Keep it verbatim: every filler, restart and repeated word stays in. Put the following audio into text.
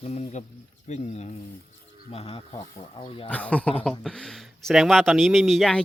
แล้วมันก็วิ่ง มาหาคอกก็เอายาเอา แสดงว่าตอนนี้ไม่มีหญ้าให้